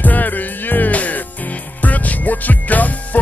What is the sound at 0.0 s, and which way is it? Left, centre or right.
Music, left.